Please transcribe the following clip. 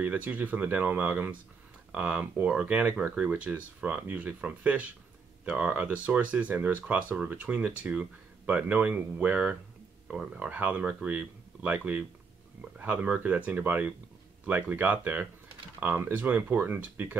That's usually from the dental amalgams, or organic mercury, which is usually from fish. There are other sources, and there is crossover between the two, but knowing where or how the mercury that's in your body likely got there is really important.